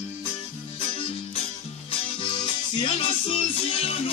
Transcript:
Cielo azul, cielo.